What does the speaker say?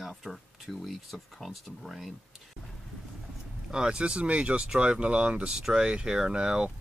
After 2 weeks of constant rain. Alright, so this is me just driving along the straight here now.